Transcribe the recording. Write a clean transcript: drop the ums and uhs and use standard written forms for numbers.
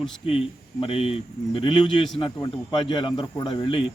స్కూల్స్కి మరి రిలీవ్ చేసినటువంటి ఉపాధ్యాయులందరూ కూడా వెళ్ళి.